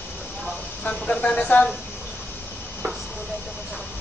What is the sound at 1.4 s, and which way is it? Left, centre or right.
Speech, centre.